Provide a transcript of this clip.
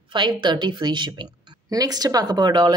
530 free shipping. Next பார்க்க போகிற dollar.